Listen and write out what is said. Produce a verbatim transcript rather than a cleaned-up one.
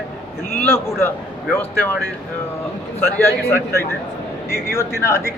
ಎಲ್ಲ ಕೂಡ ವ್ಯವಸ್ಥೆ ಮಾಡಿ ಆ, ಸರಿಯಾಗಿ ಸಾಗ್ತಾ ಇದೆ. ಈ ಇವತ್ತಿನ ಅಧಿಕ.